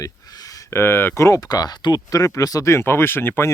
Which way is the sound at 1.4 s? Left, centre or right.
Left.